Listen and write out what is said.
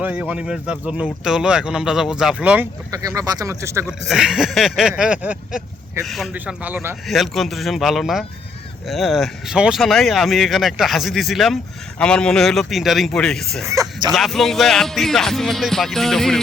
এই অনিমেষদার জন্য উঠতে হলো। এখন আমরা যাবো জাফলং। লোকটাকে আমরা বাঁচানোর চেষ্টা করতেছি। হেলথ কন্ডিশন ভালো না। হেলথ কন্ডিশন ভালো না, সমস্যা নাই। আমি এখানে একটা হাসি দিছিলাম, আমার মনে হলো তিনটা রিং পড়ে গেছে। জাফলং যায় আর তিনটা হাসি মারলেই বাকি তিনটা পড়ে।